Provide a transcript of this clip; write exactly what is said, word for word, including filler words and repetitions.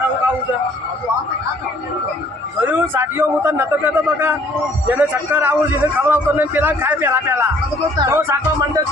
ખાવું છે. જોયું સાટીઓ, હું તને નતો કહેતો બકા, જેને ચક્કર આવું છે એને ખવડાવતો નહીં, પેલા ખાય પેલા પેલા તો સાટવા માંડે.